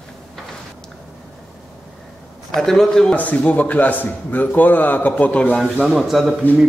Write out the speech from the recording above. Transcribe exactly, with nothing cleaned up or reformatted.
אתם לא תראו הסיבוב הקלאסי, בכל הכפות רגליים שלנו, הצד הפנימי.